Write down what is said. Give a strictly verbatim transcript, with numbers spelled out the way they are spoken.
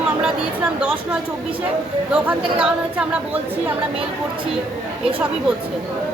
আমরা দিয়েছিলাম দশ নয় চব্বিশে, তো ওখান থেকে জানানো হয়েছে আমরা বলছি, আমরা মেল করছি, এসবই বলছে।